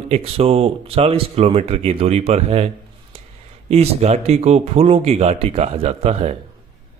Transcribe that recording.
140 kilometre की दूरी पर है। इस घाटी को फूलों की घाटी कहा जाता है।